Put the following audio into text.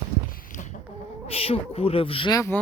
Що, кури, вже вам.